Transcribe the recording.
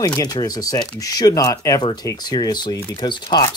Ginter is a set you should not ever take seriously because Topps